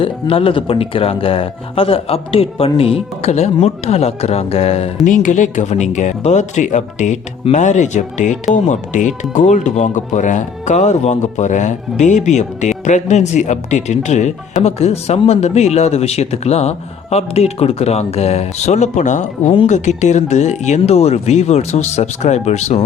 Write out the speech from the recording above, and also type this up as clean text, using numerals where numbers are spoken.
நல்லது பண்ணிக்கிறாங்க. அதை அப்டேட் பண்ணி மக்களை முட்டாளாக்குறாங்க. நீங்களே கவனிங்க. Birthday update, marriage update, home update, gold வாங்க போறேன், கார் வாங்க போறேன், baby update, pregnancy update என்று நமக்கு சம்பந்தமே இல்லாத விஷயத்துக்கெல்லாம் அப்டேட் கொடுக்கறாங்க. சொல்லப்போனா உங்க கிட்ட இருந்து எந்த ஒரு வியூவர்ஸும் சப்ஸ்கிரைபர்ஸும்.